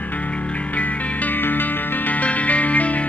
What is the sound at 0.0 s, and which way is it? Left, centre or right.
Music, left.